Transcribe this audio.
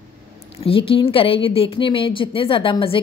यकीन करें ये देखने में जितने ज़्यादा मज़े।